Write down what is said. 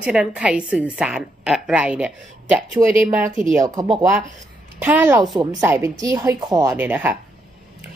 ฉะนั้นใครสื่อสารอะไรเนี่ยจะช่วยได้มากทีเดียวเขาบอกว่า ถ้าเราสวมใส่เป็นจี้ห้อยคอเนี่ยนะคะ